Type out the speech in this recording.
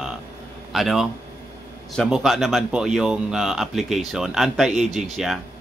Ano, sa mukha naman po yung application, anti-aging siya.